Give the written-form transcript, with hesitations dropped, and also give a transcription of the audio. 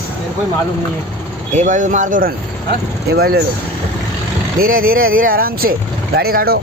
मेरे को मालूम नहीं है। ये बाजू मार दो टर्न। हाँ? ये बाजू ले लो। धीरे धीरे धीरे, आराम से गाड़ी काटो।